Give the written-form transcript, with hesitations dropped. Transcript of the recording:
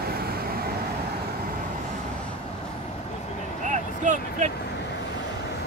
All right, let's go, my friend.